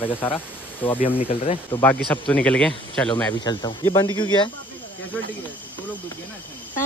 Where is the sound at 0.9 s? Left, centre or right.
Left.